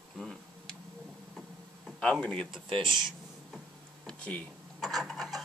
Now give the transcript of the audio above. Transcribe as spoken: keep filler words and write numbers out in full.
Mm. I'm gonna get the fish key.